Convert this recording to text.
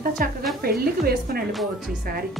చక్కగా పెళ్ళికి వేసుకుని వెళ్ళిపోవచ్చు ఈ శారీ.